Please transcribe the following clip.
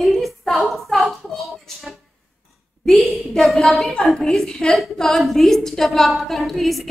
In the South-South cooperation, the developing countries help the least developed countries.